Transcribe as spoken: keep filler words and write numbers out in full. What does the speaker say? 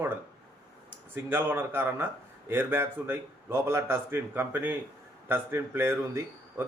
Model, single owner car అన్న. Air bags ఉన్నాయి. లోపల touch screen, company touch screen player ఉంది.